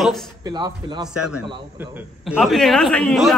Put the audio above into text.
Pilaf pilaf 7। अब लेना सही है।